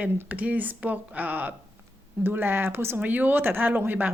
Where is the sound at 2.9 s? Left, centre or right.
Right.